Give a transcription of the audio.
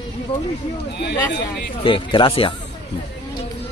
Gracias. Sí, gracias.